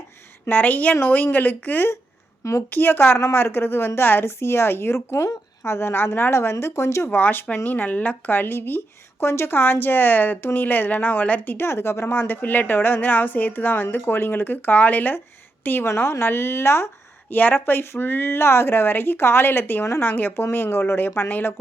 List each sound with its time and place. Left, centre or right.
0.4 s a woman's voice: left
2.4 s a woman's voice: left
2.6 s a woman's voice: left
7.1 s a woman's voice: left
15.9 s a woman's voice: left
17.3 s a woman's voice: left